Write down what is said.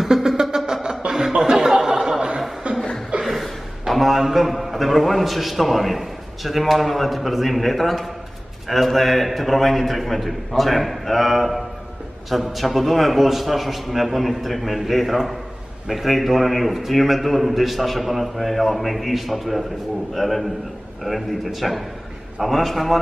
Ama ngëm, a të provojmë që shto ma mirë? Që t'i marrim edhe t'i përzim letrat, edhe të provoj një trik me ty. Që, qa po du me bo që tash është me bo një trik me letra, me krejt dorën e juve. Ti ju me dorë në dish tash e bënët me, ja, me gisht aty ja tregu edhe renditje. Që, a më është me marrë?